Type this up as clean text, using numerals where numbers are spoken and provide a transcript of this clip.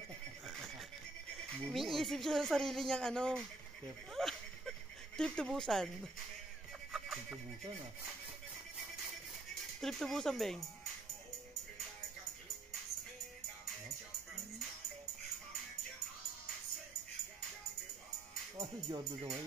Umiisip siya ng sarili niyang ano. Trip to Busan. Trip to Busan ah. Trip to Busan, Beng. Huh? Ano Jordan naman?